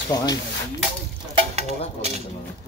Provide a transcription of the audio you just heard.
Fine. Well, that wasn't enough.